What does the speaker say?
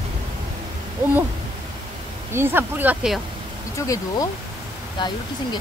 어머, 인삼 뿌리 같아요. 이쪽에도 자, 이렇게 생겼.